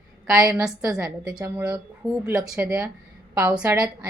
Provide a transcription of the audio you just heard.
काय नसतं झालं. त्याच्यामुळं खूप लक्ष द्या पावसाळ्यात.